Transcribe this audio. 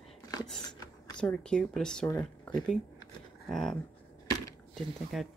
It's sort of cute, but it's sort of creepy. Didn't think I'd